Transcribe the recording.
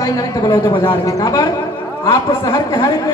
नहीं तो बलौदा बाजार के। काबर आप शहर के हर एक।